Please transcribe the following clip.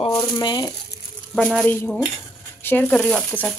और मैं बना रही हूँ, शेयर कर रही हूँ आपके साथ।